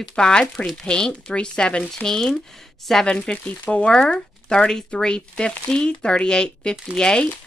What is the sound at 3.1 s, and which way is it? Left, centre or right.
Speech, centre.